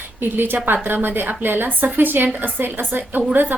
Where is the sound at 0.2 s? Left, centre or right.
Right.